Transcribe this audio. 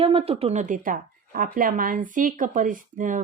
तुटू न देता आपल्या मानसिक.